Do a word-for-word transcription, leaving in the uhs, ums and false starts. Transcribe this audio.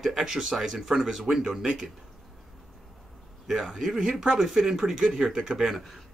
To exercise in front of his window naked. Yeah, he'd, he'd probably fit in pretty good here at the cabana.